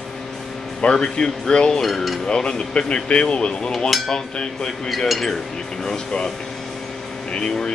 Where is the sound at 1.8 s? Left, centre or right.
Centre.